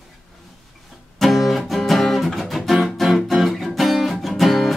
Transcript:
(no speech)